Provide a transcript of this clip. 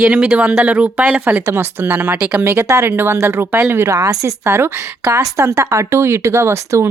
800 రూపాయల ఫలితం వస్తుందన్నమాట. ఇక మిగతా 200 రూపాయలు వీరు ఆశిస్తారు. కాస్తంత అటు ఇటుగా వస్తూ.